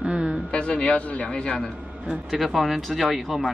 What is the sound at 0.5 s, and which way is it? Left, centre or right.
A man's voice, left.